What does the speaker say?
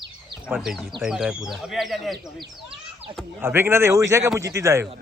પટી ગઈ, ત્રણ ટ્રાય પૂરા. અભિજ્ઞા તો એવું છે કે હું જીતી જાય.